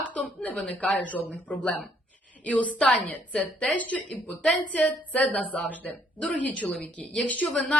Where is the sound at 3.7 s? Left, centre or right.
Left.